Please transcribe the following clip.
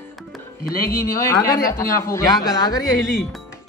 हिलेगी नहीं ओए, अगर तू यहाँ फोकस यहाँ कर, अगर ये हिली।